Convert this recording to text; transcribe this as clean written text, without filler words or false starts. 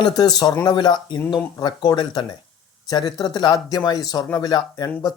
സംസ്ഥാനത്ത് സ്വർണ്ണവില ഇന്നും റെക്കോർഡിൽ തന്നെ. ചരിത്രത്തിലാദ്യമായി സ്വർണ്ണവില.